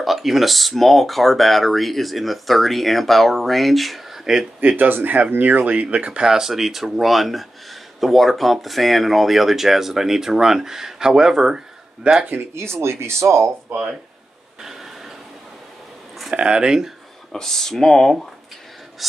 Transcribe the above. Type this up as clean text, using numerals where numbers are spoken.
Even a small car battery is in the 30 amp hour range. It doesn't have nearly the capacity to run the water pump, the fan, and all the other jazz that I need to run. However, that can easily be solved by adding a small